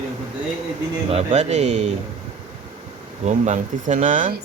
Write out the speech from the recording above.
বাবা রে, ঘুম ভাঙতিছে না?